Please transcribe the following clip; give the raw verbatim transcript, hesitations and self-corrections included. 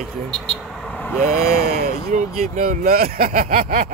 Yeah, you don't get no love.